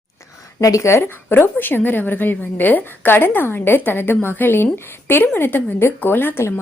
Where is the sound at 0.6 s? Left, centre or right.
Left.